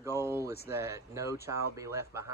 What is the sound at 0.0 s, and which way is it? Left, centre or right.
Speech, right.